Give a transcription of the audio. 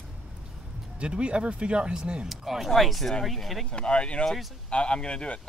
Did we ever figure out his name? Oh, Christ, are you kidding? All right, you know what? Seriously? I'm going to do it.